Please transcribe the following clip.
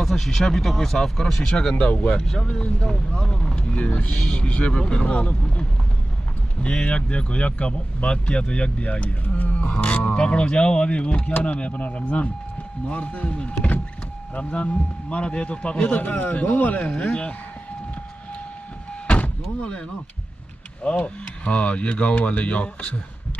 सा शीशा भी तो कोई साफ करो, शीशा गंदा हुआ है। शीशा भी इनका वो खराब होना। ये शीशे पे फिर वो ये यक देखो, यक का बात किया तो यक भी आ गया। हाँ। पकड़ो जाओ अभी, वो क्या नाम है अपना, रमजान। मारते हैं। रमजान मारा दे तो पकड़ो। ये तो गाँव वाले हैं। गाँव वाले हैं ना। हाँ, ये गांव वाले यॉक से।